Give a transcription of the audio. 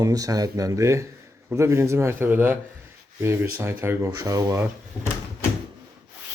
Qanuni sənədləndir. Burada birinci mərtəbədə belə bir sanitar qovşağı var.